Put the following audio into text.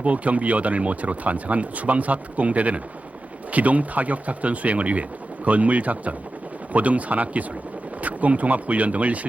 경비여단을 모체로 탄생한 수방사 특공대대는 기동 타격 작전 수행을 위해 건물 작전, 고등 산악기술, 특공종합훈련 등을